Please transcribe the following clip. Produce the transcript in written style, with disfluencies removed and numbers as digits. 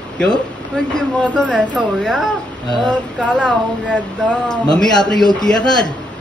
क्यों? क्योंकि मौसम ऐसा हो गया और काला हो गया एकदम। मम्मी आपने योग किया था आज?